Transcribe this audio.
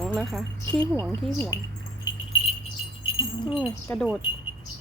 นะคะ ขี้หวงขี้หวง นี่ไงกระโดด